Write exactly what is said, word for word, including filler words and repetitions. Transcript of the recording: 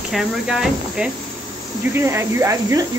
Camera guy, okay? You're gonna act, you're, you're gonna, you're